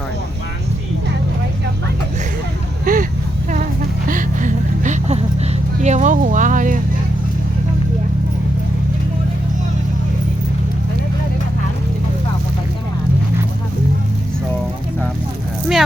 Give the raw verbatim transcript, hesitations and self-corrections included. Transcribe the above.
เกี่ยวมาหัวเขาดิ สองสามสี่ห้า เมีย